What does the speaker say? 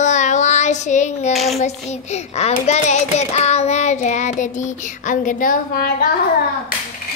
Washing a machine. I'm gonna edit all of the I'm gonna find all of.